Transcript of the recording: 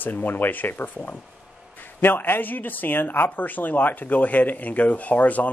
In one way, shape, or form. Now, as you descend, I personally like to go ahead and go horizontal.